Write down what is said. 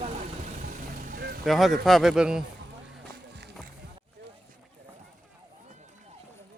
เดี๋ยวเราจะพาไปเบิ่ง